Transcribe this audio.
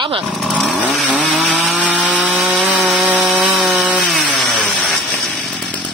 Hả?